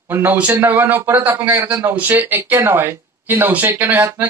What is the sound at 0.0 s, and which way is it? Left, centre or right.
Speech, right.